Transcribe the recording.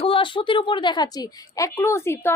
এগুলো সুতির উপর দেখাচ্ছি, এক্সক্লুসিভ। তো।